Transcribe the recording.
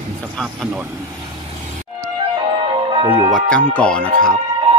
สภาพถนน เราอยู่วัดก้ำก่อนะครับ